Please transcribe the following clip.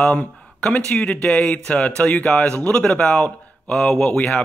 Coming to you today to tell you guys a little bit about what we have.